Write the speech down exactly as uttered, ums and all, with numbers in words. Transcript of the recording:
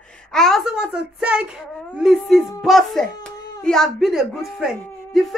I also want to thank Missus Bosse. He has been a good friend. The